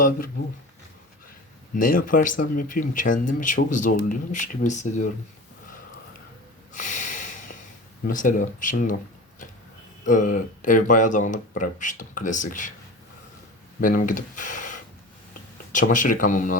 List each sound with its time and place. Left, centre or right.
1.7 s speech: left
6.7 s snort: left
8.0 s speech: left
10.1 s speech: left
13.8 s speech: left